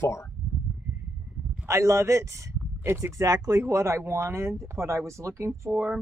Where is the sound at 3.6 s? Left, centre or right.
Right.